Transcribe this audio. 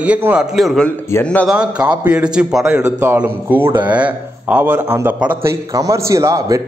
இயக்குனர் அட்லி அவர்கள் என்னதான் காப்பி அடித்து படம் எடுத்தாலும் கூட அவர் அந்த படத்தை கமர்ஷியலாக வெற்றி.